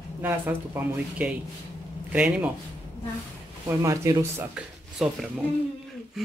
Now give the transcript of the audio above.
Danas nastupamo u Ikei. Krenimo? Da. Ovo je Martin Rusak s opremom.